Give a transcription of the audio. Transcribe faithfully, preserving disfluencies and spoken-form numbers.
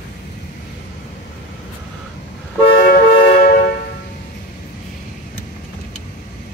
(no speech)